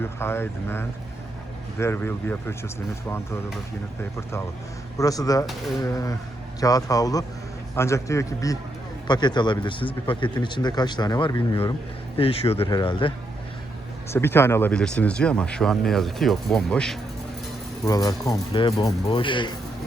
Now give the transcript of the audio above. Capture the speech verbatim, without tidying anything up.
High demand. There will be a purchase limit one total of unit paper towel. Burası da e, kağıt havlu. Ancak diyor ki bir paket alabilirsiniz. Bir paketin içinde kaç tane var bilmiyorum. Değişiyordur herhalde. Mesela bir tane alabilirsiniz diyor ama şu an ne yazık ki yok. Bomboş. Buralar komple bomboş.